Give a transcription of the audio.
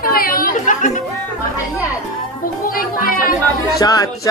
Mahal yan. Bubukin ko kaya. Shot, shot.